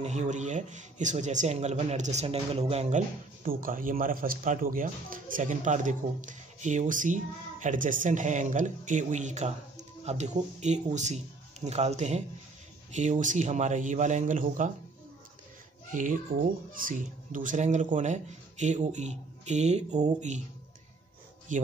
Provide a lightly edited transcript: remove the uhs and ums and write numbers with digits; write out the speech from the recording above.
नहीं हो रही है, इस वजह से angle 1 adjacent angle होगा एंगल 2 का। ये हमारा फर्स्ट पार्ट हो गया। सेकंड पार्ट देखो, AOC adjacent है एंगल AOE का। अब देखो AOC निकालते हैं, AOC हमारा ये वाला एंगल होगा AOC। दूसरा एंगल कौन है, AOE, AOE ये।